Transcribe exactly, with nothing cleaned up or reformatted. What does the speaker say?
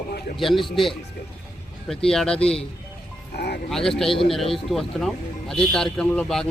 Journalist day ప్రతి ఏడాది August ఐదు నిర్వహిస్తూ వస్తున్నాం. అదే కార్యక్రమంలో భాగంగా.